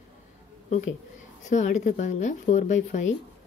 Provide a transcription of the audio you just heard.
Okay, so அடுத்து பாருங்கள், 4 by 5.